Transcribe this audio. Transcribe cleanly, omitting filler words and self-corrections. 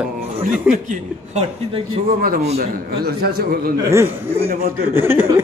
あれだけそこはまだ問題ない。社長ご存知自分で持ってる。